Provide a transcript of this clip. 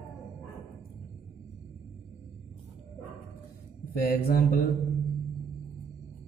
For example,